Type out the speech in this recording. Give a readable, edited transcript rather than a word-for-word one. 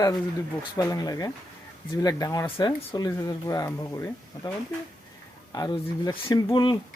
আৰু যদি বক্স পালেং লাগে, যিবিলাক ডাঙৰ আছে, 40,000ৰ পৰা আৰম্ভ কৰি মোটামুটি। আৰু যিবিলাক চিম্পুল।